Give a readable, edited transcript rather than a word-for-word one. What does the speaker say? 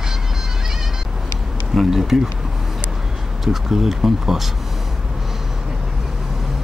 А теперь, так сказать, анфас.